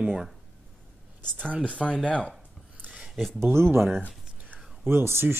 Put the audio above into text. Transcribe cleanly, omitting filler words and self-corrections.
Anymore. It's time to find out if Bluerunner will sue.